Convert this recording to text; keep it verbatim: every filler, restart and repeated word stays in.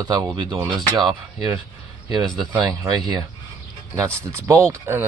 That I will be doing this job. Here, here is the thing right here. That's its bolt, and